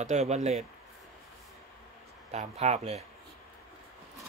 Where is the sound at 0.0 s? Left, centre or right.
Right.